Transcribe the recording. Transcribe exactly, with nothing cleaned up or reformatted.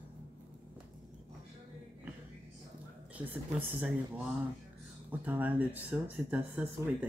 Je sais pas si vous allez voir au travers de tout ça. C'est ça se trouve être.